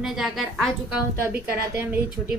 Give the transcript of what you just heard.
जाकर आ चुका हूँ, तो अभी कराते हैं मेरी छोटी।